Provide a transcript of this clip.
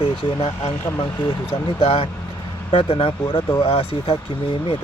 tejena aṅgamaṅgesu saṇṭhitā. Ratanaṃ purato āsi dakkhiṇe